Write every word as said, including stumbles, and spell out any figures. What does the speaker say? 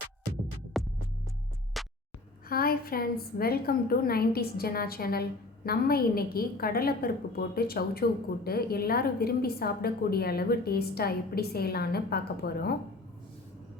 Hi friends, welcome to nineties Jana channel. நம்ம இன்றைக்கி கடலைப்பருப்பு போட்டு சௌசௌ கூட்டு எல்லாரும் விரும்பி சாப்பிடக்கூடிய அளவு டேஸ்ட்டாக எப்படி செய்யலான்னு பார்க்க போகிறோம்.